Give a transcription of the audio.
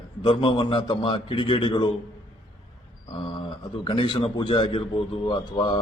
ಧರ್ಮವನ್ನ ತಮ್ಮ ಕಿಡಿಗೇಡಿಗಳು, ಅದು ಗಣೇಶನ ಪೂಜೆ ಆಗಿರ್ಬೋದು ಅಥವಾ.